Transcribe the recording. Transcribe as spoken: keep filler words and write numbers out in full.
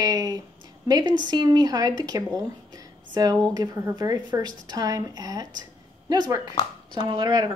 Okay, Maven's seen me hide the kibble, so we'll give her her very first time at nose work. So I'm gonna let her out of her.